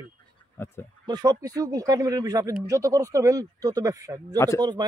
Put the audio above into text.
আচ্ছা, মানে সবকিছু কাটিমেটের বিষয়, আপনি যত খরচ করবেন তত ব্যবসা, যত খরচ।